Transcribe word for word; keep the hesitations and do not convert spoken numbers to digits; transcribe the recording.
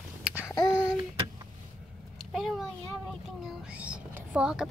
Um, I don't really have anything else to vlog about.